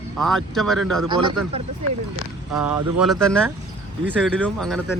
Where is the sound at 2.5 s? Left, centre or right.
Centre.